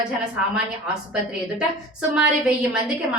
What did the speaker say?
జన సామాన్య ఆసుపత్రి ఎదుట సుమారు 1000 మందికి.